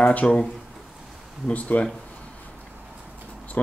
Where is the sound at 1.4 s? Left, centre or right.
Left.